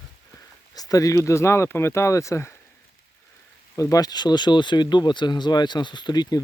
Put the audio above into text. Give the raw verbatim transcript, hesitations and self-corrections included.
Старі люди знали, пам'ятали це. От бачите, що лишилося від дуба, це називається у нас столітній.